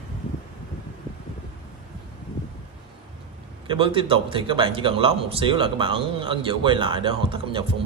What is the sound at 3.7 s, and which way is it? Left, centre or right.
A man's voice, centre.